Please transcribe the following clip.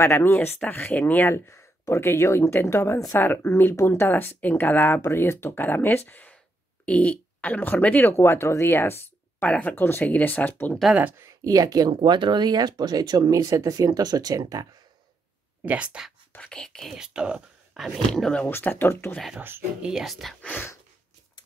Para mí está genial porque yo intento avanzar 1000 puntadas en cada proyecto cada mes y a lo mejor me tiro 4 días para conseguir esas puntadas y aquí en 4 días pues he hecho 1780. Ya está, porque es que esto a mí no me gusta torturaros y ya está.